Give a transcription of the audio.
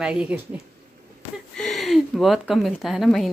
Maggi के लिए। बहुत कम मिलता है ना महीने।